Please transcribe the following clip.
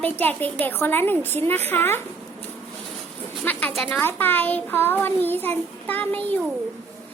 ไปแจกเด็กๆคนละหนึ่งชิ้นนะคะ มันอาจจะน้อยไป เพราะวันนี้ซันต้าไม่อยู่